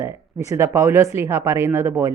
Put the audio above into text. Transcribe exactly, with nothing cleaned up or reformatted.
വിശുദ്ധ പൗലോസ് ശ്ലീഹ പറയുന്നത് പോലെ.